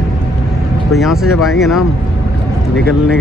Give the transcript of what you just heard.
तो यहाँ से जब आएंगे ना हम निकलने।